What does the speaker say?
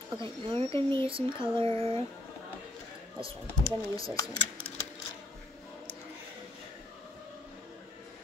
Okay, now we're going to be using color this one. I'm going to use this one.